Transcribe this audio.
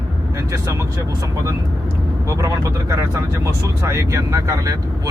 यांच्या समक्ष भूसंपादन व प्रमाणपत्र कार्यालयाचे महसूल सहाय्यक यांना कार्यालयात.